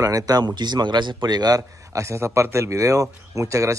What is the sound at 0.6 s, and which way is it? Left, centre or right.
A man's voice, right.